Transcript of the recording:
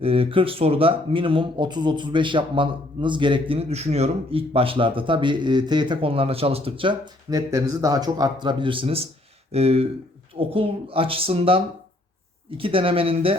40 soruda minimum 30-35 yapmanız gerektiğini düşünüyorum ilk başlarda. Tabii TYT konularına çalıştıkça netlerinizi daha çok arttırabilirsiniz. Okul açısından iki denemenin de